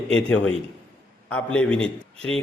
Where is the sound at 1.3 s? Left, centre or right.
Centre.